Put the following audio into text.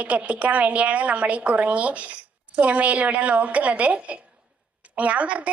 എത്തിക്കാൻ വേണ്ടിയാണ് നമ്മൾ ഈ കുറിഞ്ഞി സിനിമയിലൂടെ നോക്കുന്നത്. ഞാൻ വെറുതെ.